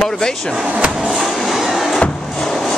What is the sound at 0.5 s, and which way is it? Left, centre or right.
Speech, centre.